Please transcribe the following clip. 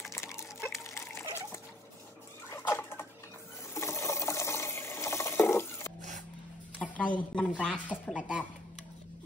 ស្លឹកគ្រៃ lemongrass, just put like that.